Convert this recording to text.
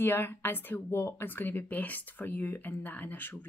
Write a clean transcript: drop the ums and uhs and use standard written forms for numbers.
As to what is going to be best for you in that initial.